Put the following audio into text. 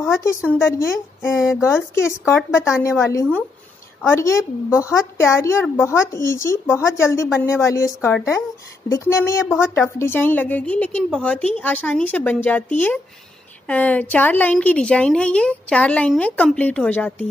बहुत ही सुंदर ये गर्ल्स की स्कर्ट बताने वाली हूँ और ये बहुत प्यारी और बहुत इजी, बहुत जल्दी बनने वाली स्कर्ट है। दिखने में ये बहुत टफ डिज़ाइन लगेगी लेकिन बहुत ही आसानी से बन जाती है। 4 लाइन की डिज़ाइन है, ये 4 लाइन में कंप्लीट हो जाती है।